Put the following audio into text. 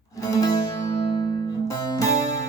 (no speech)